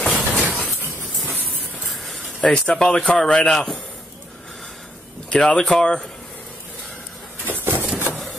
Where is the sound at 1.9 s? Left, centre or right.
Centre.